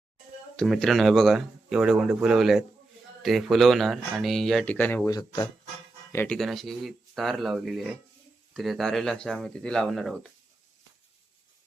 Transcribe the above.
तर मित्रांनो, हे बघा, एवढे गोंडे फुलवले आहेत, ते फुलवणार. आणि या ठिकाणी बघू शकता, या ठिकाणी अशी तार लावलेली आहे, तर या तारेला असे आम्ही तिथे लावणार आहोत.